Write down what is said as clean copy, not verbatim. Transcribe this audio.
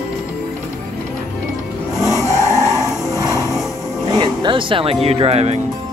Hey, it does sound like you driving.